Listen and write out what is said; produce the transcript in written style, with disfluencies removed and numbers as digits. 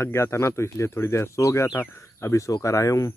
थक गया था ना, तो इसलिए थोड़ी देर सो गया था। अभी सोकर आया हूँ।